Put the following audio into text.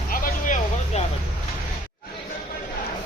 આ બાજુ આવો, ભરતભાઈ, આ બાજુ.